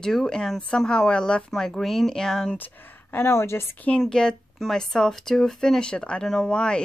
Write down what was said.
Do, and somehow I left my green, and I know I just can't get myself to finish it. I don't know why.